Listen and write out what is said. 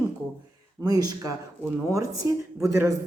Мишка у норці буде.